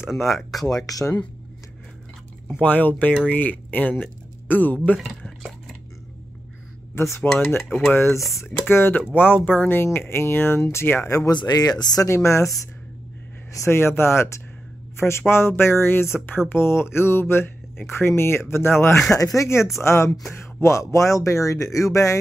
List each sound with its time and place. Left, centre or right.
0.0 s speech: centre
0.7 s speech: left
2.6 s speech: left
7.3 s speech: left
11.2 s speech: left
12.1 s speech: left
13.7 s speech: left
19.1 s speech: left